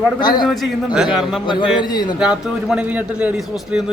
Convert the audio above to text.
ഒരുപാട് പേര് ഇങ്ങനെ ചെയ്യുന്നുണ്ട്. കാരണം മറ്റേ ഒരുപാട് പേര് ചെയ്യുന്നുണ്ട്. രാത്രി 1 മണി കഴിഞ്ഞിട്ട് ലേഡീസ് ഹോസ്റ്റലിൽ നിന്ന്.